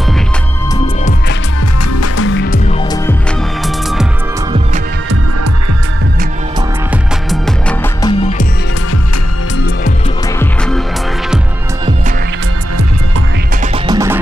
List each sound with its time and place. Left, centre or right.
1.9 s music: left
7.2 s music: centre
8.0 s music: left
10.4 s music: centre
13.8 s music: centre